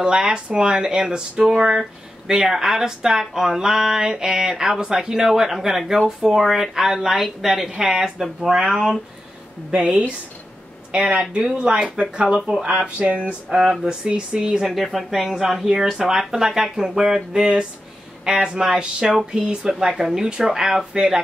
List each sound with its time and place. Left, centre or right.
0.0 s speech: right
8.7 s speech: centre
9.8 s speech: right
11.1 s speech: right
13.5 s speech: centre
13.8 s speech: right
14.7 s speech: centre
19.1 s speech: centre